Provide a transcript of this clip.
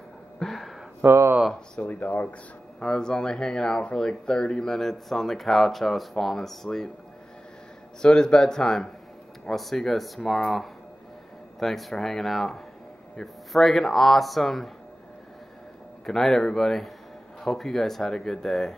Oh, silly dogs. I was only hanging out for like 30 minutes on the couch. I was falling asleep. So it is bedtime. I'll see you guys tomorrow. Thanks for hanging out. You're friggin' awesome. Good night, everybody. Hope you guys had a good day.